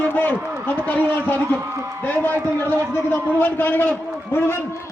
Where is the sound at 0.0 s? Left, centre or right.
Left.